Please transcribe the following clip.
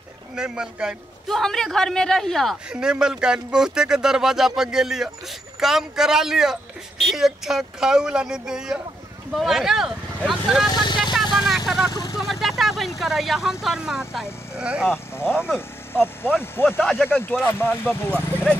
नहीं मलकाइन, तू हमरे घर में रहिया। नहीं मलकाइन, बहुते के दरवाजा पर गेलिया, काम करा लिया, एक छा खाऊ ला नहीं दैया। बौआ रो, हम तोरा अपन बेटा बना के रखू, तू हमर बेटा बन के रहिया, हम तोहर माता। हम अपन पोता जखन तोरा मानब बौआ। अरे।